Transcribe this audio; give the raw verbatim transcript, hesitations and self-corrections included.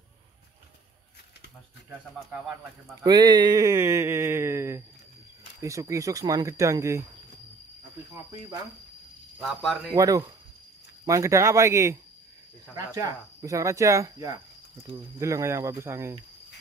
Mas Duda sama kawan lagi makan. Wih. Isuk-isuk semangan gedang ki. Habis ngopi, Bang. Lapar nih. Waduh. Mangan gedang apa iki? Pisang raja. Pisang raja. Ya. Aduh, deleng ayang apa pisangnya.